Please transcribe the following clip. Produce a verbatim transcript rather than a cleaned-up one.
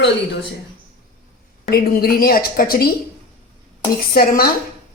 લીધો છે. આપણે ડુંગળીને અચકચરી મિક્સરમાં.